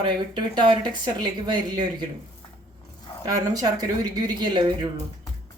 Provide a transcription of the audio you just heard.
വിട്ട് വിട്ട് ആ ഒരു ടെക്സ്ചറിലേക്ക് വരില്ല ഒരിക്കലും. കാരണം ശർക്കര ഉരുകി ഉരുകിയല്ലേ വരുള്ളൂ.